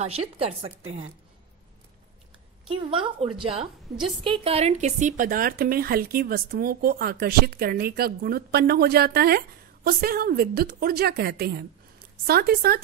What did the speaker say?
परिभाषित कर सकते हैं कि वह ऊर्जा जिसके कारण किसी पदार्थ में हल्की वस्तुओं को आकर्षित करने का गुण उत्पन्न हो जाता है, उसे हम विद्युत ऊर्जा कहते हैं। साथ ही साथ।